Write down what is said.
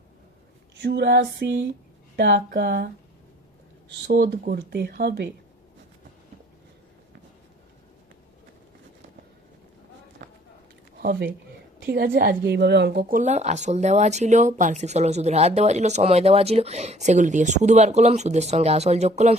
84 টাকা শোধ করতে হবে। ঠিক আছে, আজকে এইভাবে অঙ্ক করলাম। আসল দেওয়া ছিল, বার্ষিক সরল সুদের হার দেওয়া ছিল, সময় দেওয়া ছিল, সেগুলো দিয়ে সুদ বার করলাম, সুদের সঙ্গে আসল যোগ করলাম।